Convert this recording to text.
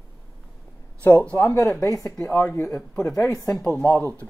So I'm going to basically argue, put a very simple model together.